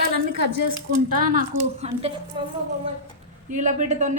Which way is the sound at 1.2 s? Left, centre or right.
Right.